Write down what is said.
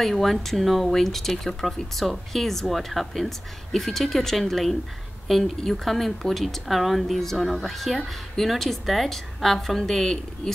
You want to know when to take your profit. So here's what happens. If you take your trend line and you come and put it around this zone over here, you notice that from the, you